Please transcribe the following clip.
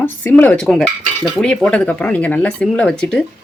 சிம்மில் வச்சுக்கோங்க. இந்த புளியை போட்டதுக்கப்புறம் நீங்கள் நல்லா சிம்மில் வச்சுட்டு.